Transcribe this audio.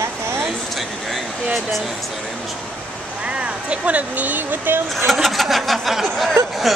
That fast? Yeah, you take a gang. Yeah, it does. It's that industry. Wow. Take one of me with them.